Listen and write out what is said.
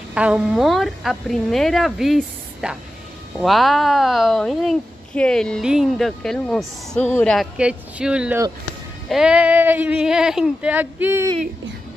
Amor a primera vista. ¡Wow! Miren qué lindo, qué hermosura, qué chulo. ¡Ey, mi gente, aquí!